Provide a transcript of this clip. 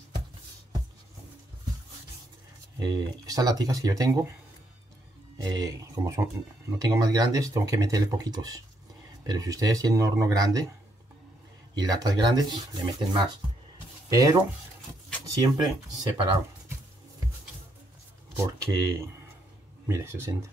Estas laticas que yo tengo, como son, no tengo más grandes, tengo que meterle poquitos. Pero si ustedes tienen un horno grande y latas grandes, le meten más. Pero siempre separado. Porque, mire, 60.